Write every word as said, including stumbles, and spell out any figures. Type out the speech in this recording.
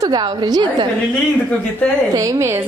Portugal, acredita? Ai, aquele lindo que o Gui tem. Tem mesmo.